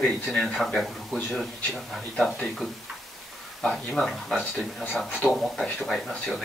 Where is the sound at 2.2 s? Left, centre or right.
Centre.